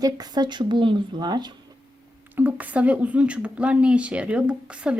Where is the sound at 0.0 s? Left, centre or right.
Right.